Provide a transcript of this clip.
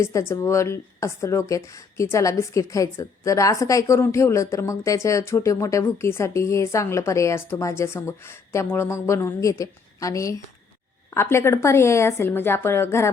त्याचं असतं डोक्यात की चला बिस्किट खायचं, तर असं काही करून ठेवलं तर मग त्याच्या छोट्या मोठ्या भुकीसाठी हे चांगलं पर्याय असतो माझ्यासमोर, त्यामुळं मग बनवून घेते. आणि आपल्याकडं पर्याय असेल म्हणजे आपण घरा.